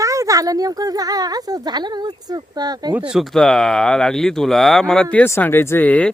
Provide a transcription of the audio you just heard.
काय झालं नेमकं? असं झालं ना उत्सुकता काही. उत्सुकता लागली तुला. मला तेच सांगायचंय.